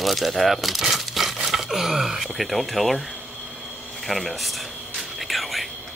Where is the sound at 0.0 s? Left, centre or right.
Centre.